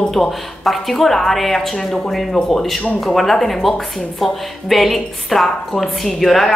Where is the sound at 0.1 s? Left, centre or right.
Centre.